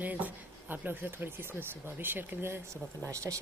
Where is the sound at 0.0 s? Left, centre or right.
Right.